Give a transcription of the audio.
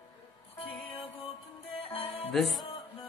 This.